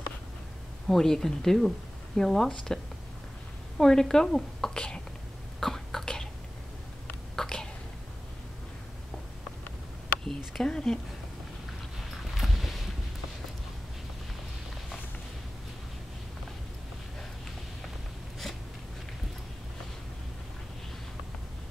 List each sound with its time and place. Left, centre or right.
0.8 s a woman's voice: centre
4.7 s a woman's voice: centre
5.6 s cough: centre
7.3 s a sound: centre
10.2 s a woman's voice: centre
12.4 s boat: centre